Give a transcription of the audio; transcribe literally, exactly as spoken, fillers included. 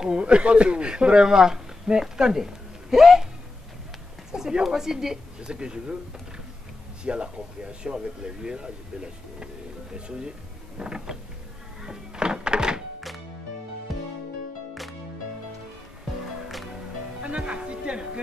Je compte sur vous. Vraiment. Mais attendez. Hein? Ça, c'est pas facile de... C'est ce que je veux. S'il y a la compréhension avec les vieux là, je peux les, les changer.